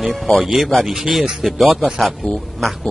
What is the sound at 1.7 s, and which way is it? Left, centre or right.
Speech, centre.